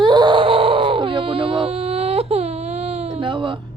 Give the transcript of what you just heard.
Istorya ko na mo. Tanawa.